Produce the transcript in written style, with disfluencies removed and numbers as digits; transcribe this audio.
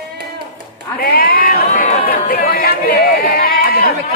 Del, digoyang deh.